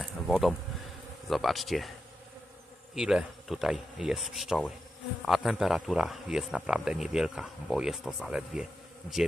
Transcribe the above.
Wodą. Zobaczcie, ile tutaj jest pszczoły. A temperatura jest naprawdę niewielka, bo jest to zaledwie 9.